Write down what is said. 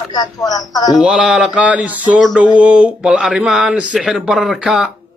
Walaala qaali, soo dhowow. Bal arrimahan sixir bararka.